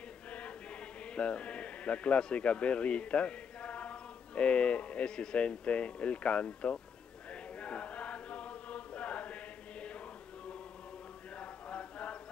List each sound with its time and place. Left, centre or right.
1.1 s a man's voice: left
7.5 s chant: left
11.3 s chant: left